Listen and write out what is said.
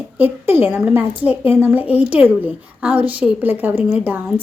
എട്ടില്ലേ, നമ്മൾ മാത്സിൽ നമ്മൾ 8 എഴുതൂലേ, ആ ഒരു ഷേപ്പിലൊക്കെ അവരിങ്ങനെ ഡാൻസ്.